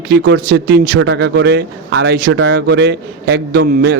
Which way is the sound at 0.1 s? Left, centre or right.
Right.